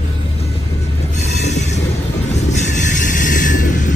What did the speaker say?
(no speech)